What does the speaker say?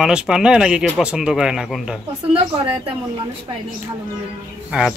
মানুষ পান না নাকি কেউ পছন্দ করে না, কোনটা? পছন্দ করে তেমন মানুষ পাই নাই, ভালো মনের মানুষ। আচ্ছা।